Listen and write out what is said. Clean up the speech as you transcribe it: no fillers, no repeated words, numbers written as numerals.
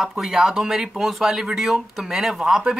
आपको याद हो मेरी पोन्स वाली वीडियो, तो मैंने वहां पे भी।